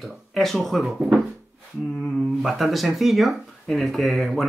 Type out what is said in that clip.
Es un juego bastante sencillo en el que, bueno,